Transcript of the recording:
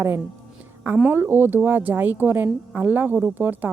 আমল ও দোয়া যাই করেন, আল্লাহর উপর।